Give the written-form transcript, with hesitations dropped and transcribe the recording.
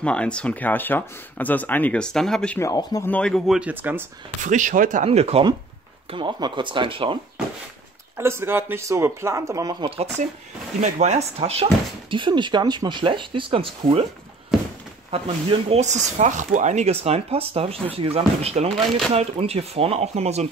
Mal eins von Kärcher. Also das ist einiges. Dann habe ich mir auch noch neu geholt, jetzt ganz frisch heute angekommen. Können wir auch mal kurz reinschauen. Alles gerade nicht so geplant, aber machen wir trotzdem. Die Meguiar's Tasche, die finde ich gar nicht mal schlecht. Die ist ganz cool. Hat man hier ein großes Fach, wo einiges reinpasst. Da habe ich nämlich die gesamte Bestellung reingeknallt. Und hier vorne auch nochmal so ein